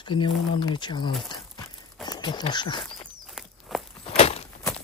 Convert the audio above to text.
Când e una, nu e cealaltă. Și tot așa.